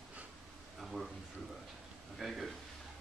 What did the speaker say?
And working through that. Okay, good.